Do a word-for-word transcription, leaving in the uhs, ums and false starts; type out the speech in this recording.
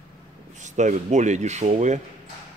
Ставят более дешевые.